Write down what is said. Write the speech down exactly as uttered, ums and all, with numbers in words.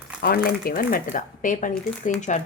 Online payment மட்டும் தான். பே பண்ணிவிட்டு ஸ்க்ரீன்ஷாட்.